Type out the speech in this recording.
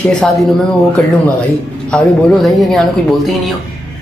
6-7 दिनों में मैं वो कर लूँगा भाई। आगे बोलो सही है कि आप कुछ बोलते ही नहीं हो।